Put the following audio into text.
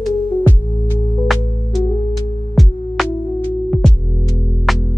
(no speech)